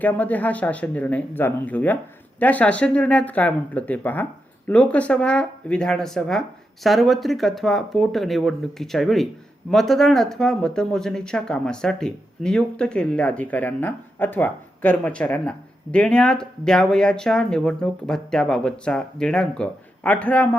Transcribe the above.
थोडक्यामध्ये हा शासन निर्णय जाणून घेऊया. त्या शासन निर्णयात काय म्हटलं ते पहा. लोकसभा, विधानसभा, सार्वत्रिक अथवा पोटनिवडणुकीच्या वेळी मतदान अथवा मतमोजणीच्या कामासाठी नियुक्त केलेल्या अधिकाऱ्यांना अथवा कर्मचाऱ्यांना देण्यात द्यावयाच्या निवडणूक भत्त्याबाबतचा दिनांक 18.